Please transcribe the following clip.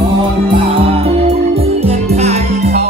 เงินขายเขา